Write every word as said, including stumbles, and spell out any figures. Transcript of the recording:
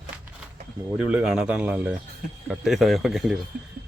Body ഉള്ളിൽ കാണാത്താണല്ലോ അല്ലേ? Cut ചെയ്ത് ഒഴിവാക്കേണ്ടി വരും.